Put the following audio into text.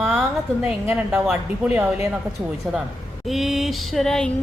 മാങ്ങ തിന്ന എങ്ങനെ ഉണ്ടാവും, അടിപൊളിയാവില്ലേ എന്നൊക്കെ ചോദിച്ചതാണ്. ഈശ്വര.